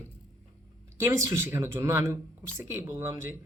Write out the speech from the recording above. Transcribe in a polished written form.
Chemistry শেখানোর জন্য আমি করছি কি, বললাম যে।